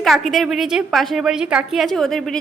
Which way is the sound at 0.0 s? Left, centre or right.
Centre.